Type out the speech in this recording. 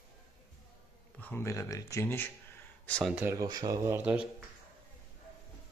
Baxın, belə bir geniş sanitar qovşağı vardır.